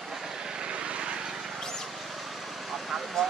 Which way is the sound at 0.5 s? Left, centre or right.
Right.